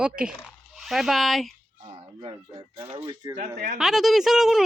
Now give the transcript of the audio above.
Okay, bye bye. हा, जा, जा. त्याला उशीर झाला. आता तुम्ही सगळं.